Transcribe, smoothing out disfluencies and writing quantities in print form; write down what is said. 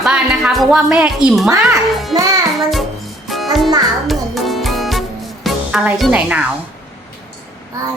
บ้านนะคะ เพราะว่าแม่อิ่มมาก แม่มันหนาวเหมือนโรงแรมเลย อะไรที่ไหนหนาว บ้าน